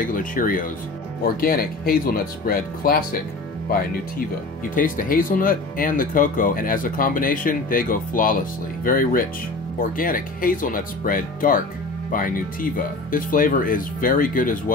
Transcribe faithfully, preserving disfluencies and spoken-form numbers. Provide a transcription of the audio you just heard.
Regular Cheerios. Organic Hazelnut Spread Classic by Nutiva. You taste the hazelnut and the cocoa, and as a combination, they go flawlessly. Very rich. Organic Hazelnut Spread Dark by Nutiva. This flavor is very good as well.